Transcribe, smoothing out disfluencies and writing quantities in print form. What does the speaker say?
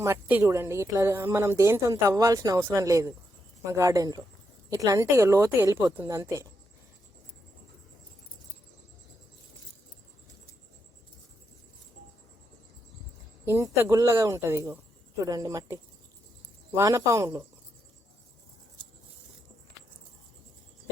మట్టి చూడండి, ఇట్లా మనం దేంతో తవ్వాల్సిన అవసరం లేదు మా గార్డెన్లో. ఇట్లా అంటే ఇక లోతు వెళ్ళిపోతుంది అంతే. ఇంత గుల్లగా ఉంటుంది ఇగో చూడండి మట్టి, వానపాములు.